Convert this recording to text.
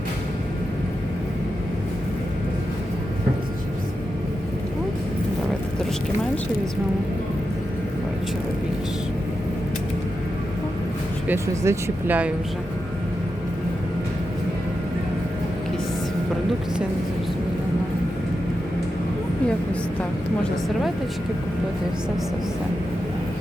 Ну, давайте трошки менше візьмемо. Бачила більше. Щоб я щось зачіпляю вже. Якісь продукція незрозуміла. Ну, якось так. Можна серветочки купити, все-все-все.